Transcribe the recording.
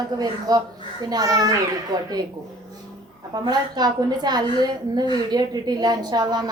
വരുമ്പോൾ പിന്നെ അതങ്ങനെ ഓടിക്കോട്ടേക്കും. അപ്പം നമ്മളെ കാക്കുവിന്റെ ചാനലിൽ ഇന്ന് വീഡിയോ ഇട്ടിട്ടില്ല. ഇൻഷാല്ലാ.